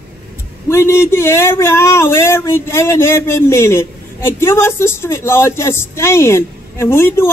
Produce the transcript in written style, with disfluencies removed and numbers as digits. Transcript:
We need thee every hour, every day, and every minute. And give us the strength, Lord, just stand. And we do.